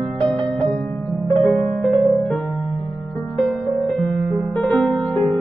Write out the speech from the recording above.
(no speech)